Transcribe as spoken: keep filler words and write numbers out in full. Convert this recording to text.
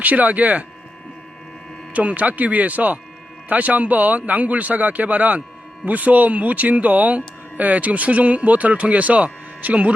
확실하게 좀 잡기 위해서 다시 한번 낭굴사가 개발한 무소음 무진동 지금 수중 모터를 통해서 지금 물을